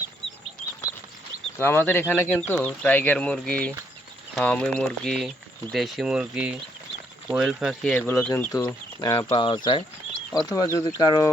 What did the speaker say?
তো আমাদের এখানে কিন্তু টাইগার মুরগি, ফার্মি মুরগি, দেশি মুরগি, কোয়েল পাখি এগুলো কিন্তু পাওয়া যায়। অথবা যদি কারো।